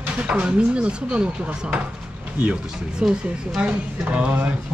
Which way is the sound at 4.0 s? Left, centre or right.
Right.